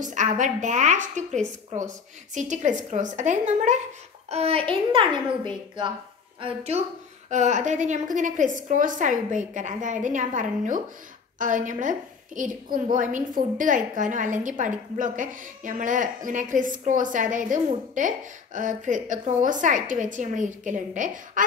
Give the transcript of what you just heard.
Our dash to criss cross, sit criss cross. അതായത് നമ്മുടെ എന്താണ് നമ്മൾ ഉപയോഗിക്കുക ടു, അതായത് നമുക്കിങ്ങനെ ക്രിസ് ക്രോസ് ആയി ഉപയോഗിക്കാൻ. അതായത് ഞാൻ പറഞ്ഞു, നമ്മൾ ഇരിക്കുമ്പോൾ, I mean food കഴിക്കാനോ അല്ലെങ്കിൽ പഠിക്കുമ്പോഴൊക്കെ നമ്മൾ ഇങ്ങനെ ക്രിസ് ക്രോസ്, അതായത് മുട്ട് ക്രോസ് ആയിട്ട് വെച്ച് നമ്മൾ ഇരിക്കലുണ്ട്.